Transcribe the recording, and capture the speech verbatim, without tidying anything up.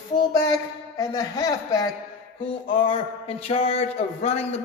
Fullback and the halfback who are in charge of running the